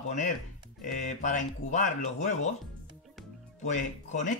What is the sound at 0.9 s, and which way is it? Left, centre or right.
A man's voice, left.